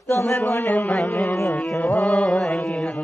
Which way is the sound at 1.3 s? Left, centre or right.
Left.